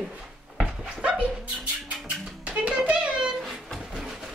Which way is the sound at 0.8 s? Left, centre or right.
Centre.